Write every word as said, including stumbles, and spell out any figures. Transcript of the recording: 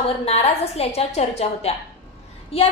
नाराज असल्याच्या चर्चा होत्या. या.